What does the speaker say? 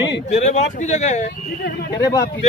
तेरे बाप की जगह है, तेरे बाप की।